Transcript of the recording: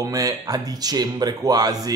Come a dicembre quasi.